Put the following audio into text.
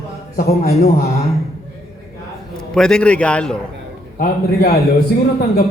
Sa kung ano ha. Pwedeng regalo. Regalo, siguro tanggap.